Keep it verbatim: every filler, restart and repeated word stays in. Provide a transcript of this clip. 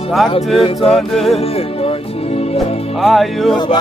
Sa k te tande levanjil la. Yo.